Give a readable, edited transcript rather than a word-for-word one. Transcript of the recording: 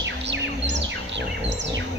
(no speech)